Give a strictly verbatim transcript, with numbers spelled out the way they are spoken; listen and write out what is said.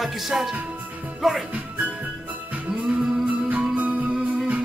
Like you said. Glory. Mm.